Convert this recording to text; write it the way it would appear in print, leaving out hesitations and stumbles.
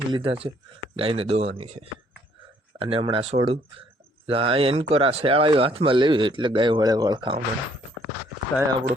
લીધા છે, ગાયને દોવાની છે. અને હમણાં સોડું આ એનકોરા શેળાયું હાથમાં લેવી એટલે ગાય વળે વળ ખાવા મળે. અહીંયા આપણું.